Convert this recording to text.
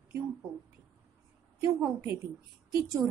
क्यों हो उठे, क्यों हो उठे थे कि।